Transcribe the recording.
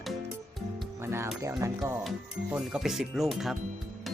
มะนาวแก้วนั้นก็ต้นก็ไป10 ลูกครับ